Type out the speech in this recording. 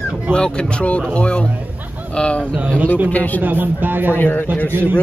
Well-controlled oil and lubrication for your Subaru.